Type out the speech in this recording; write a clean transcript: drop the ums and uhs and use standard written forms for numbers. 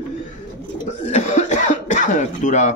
która